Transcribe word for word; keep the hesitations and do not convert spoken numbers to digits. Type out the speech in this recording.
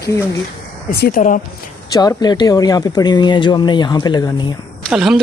ही होंगी। इसी तरह चार प्लेटें और यहाँ पे पड़ी हुई हैं जो हमने यहाँ पे लगानी है। अल्हम्दुलिल्लाह।